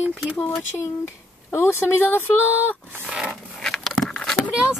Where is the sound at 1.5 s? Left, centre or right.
Left.